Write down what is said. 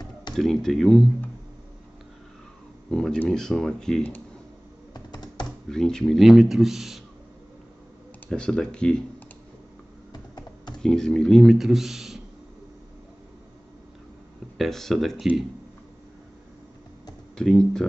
31, uma dimensão aqui 20 milímetros, essa daqui 15 milímetros, essa daqui 30.